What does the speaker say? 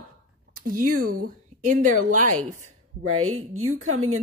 You in their life, right? You coming